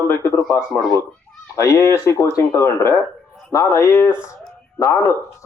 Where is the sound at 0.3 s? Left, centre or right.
Left.